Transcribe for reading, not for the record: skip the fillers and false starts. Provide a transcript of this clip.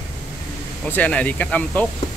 Con xe này thì cách âm tốt.